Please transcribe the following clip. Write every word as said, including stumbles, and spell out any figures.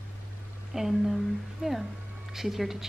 En um, ja, ik zit hier te